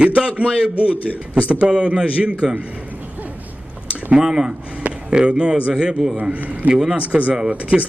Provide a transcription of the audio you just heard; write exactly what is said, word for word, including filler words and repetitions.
І так має бути. Виступала одна жінка, мама одного загиблого, і вона сказала такі